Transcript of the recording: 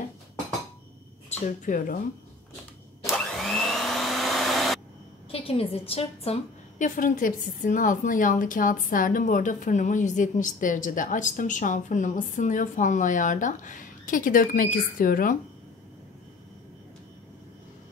Çırpıyorum. Kekimizi çırptım. Bir fırın tepsisinin altına yağlı kağıt serdim. Bu arada fırınımı 170 derecede açtım. Şu an fırınım ısınıyor fanlı ayarda. Keki dökmek istiyorum.